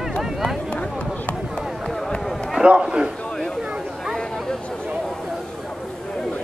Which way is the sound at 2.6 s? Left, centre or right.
Centre.